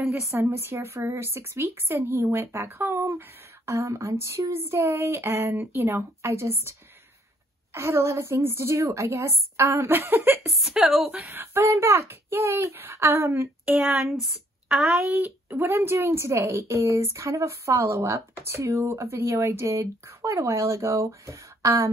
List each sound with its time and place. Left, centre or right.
0.3 s a woman's voice: right
7.7 s a woman's voice: right
10.5 s a woman's voice: centre
11.2 s a woman's voice: right
14.2 s speech: centre
15.0 s a woman's voice: right